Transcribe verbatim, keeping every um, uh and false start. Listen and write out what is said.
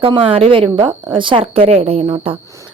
ഒക്കെ മാറി വരുമ്പോൾ ശർക്കര ആഡ് ചെയ്യണം കേട്ടോ.